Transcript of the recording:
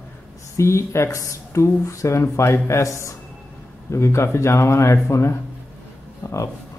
CX275S, जो कि काफ़ी जाना माना हेडफोन है। आप।